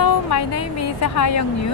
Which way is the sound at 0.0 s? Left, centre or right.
Left.